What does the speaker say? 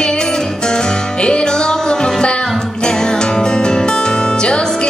It'll all come about now. Just